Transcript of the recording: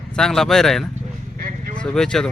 चांगला पायरा आहे ना? शुभेच्छा.